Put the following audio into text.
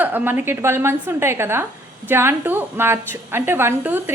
మనకి 12 మంత్స్ ఉంటాయి కదా, John to March అంటే 1 2 3.